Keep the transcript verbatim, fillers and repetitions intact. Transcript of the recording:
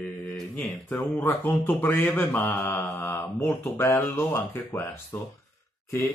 Niente, un racconto breve ma molto bello anche questo, che